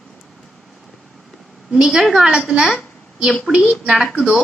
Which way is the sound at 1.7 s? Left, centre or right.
Centre.